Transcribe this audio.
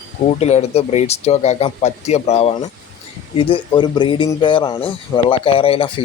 കൂട്ടിലെടുത്ത് breed stock ആക്കാൻ പറ്റിയ പ്രാവാണ്. ഇത് ഒരു ബ്രീഡിംഗ് പെയറാണ്. വെള്ളക്കയറയിലെ.